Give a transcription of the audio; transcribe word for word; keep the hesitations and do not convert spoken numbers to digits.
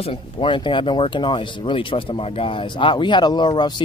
Most important thing I've been working on is really trusting my guys. I, we had a little rough season.